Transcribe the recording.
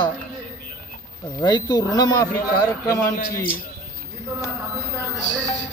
రైతు రుణమాఫీ కార్యక్రమానికి.